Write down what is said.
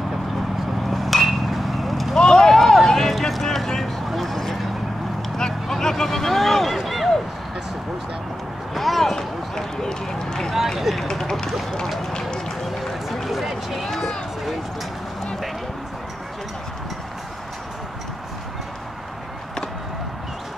Get there, James. Back. Go, go, go, go, go, go. That's the worst out. Is that James?